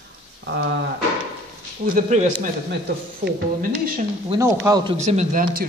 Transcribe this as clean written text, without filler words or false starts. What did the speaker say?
With the previous method, method of focal illumination, we know how to examine the anterior.